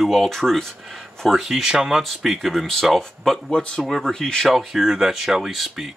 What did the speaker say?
All truth. For he shall not speak of himself, but whatsoever he shall hear, that shall he speak.